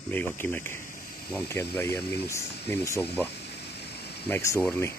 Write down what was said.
Még akinek van kedve ilyen mínuszokba megszórni.